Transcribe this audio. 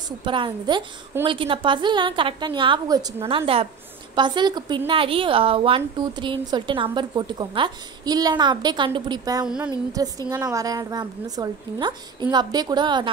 சூப்பராக இருந்தது. உங்களுக்கு இந்த பசில்லாம் கரெக்டாக ஞாபகம் வச்சுக்கணுன்னா அந்த பசிலுக்கு பின்னாடி 1 2 3ன்னு சொல்லிட்டு நம்பர் போட்டுக்கோங்க. இல்லை நான் அப்படியே கண்டுபிடிப்பேன், இன்னும் இன்ட்ரெஸ்டிங்காக நான் விளையாடுவேன் அப்படின்னு சொல்லிட்டீங்கன்னா நீங்கள் அப்படியே கூட.